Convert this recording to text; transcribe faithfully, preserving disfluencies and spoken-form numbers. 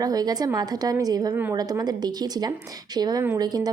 হয়ে গেছে। মাথাটা আমি যেভাবে মোড়া তোমাদের দেখিয়েছিলাম সেইভাবে মুড়ে কিন্তু।